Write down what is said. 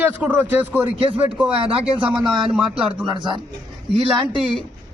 చేసుకుంటారో చేసుకోరి, కేసు పెట్టుకోవా, నాకేం సంబంధం అని మాట్లాడుతున్నాడు సార్. ఇలాంటి